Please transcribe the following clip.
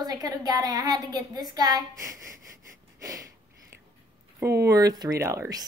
I could have gotten. I had to get this guy. For $3.